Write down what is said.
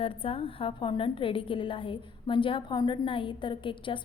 कलरचा हा फाउंडंट रेडी केलेला आहे. म्हणजे हा फाउंडंट नाही तर केकच्या.